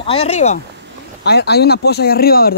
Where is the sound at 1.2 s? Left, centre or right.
Left.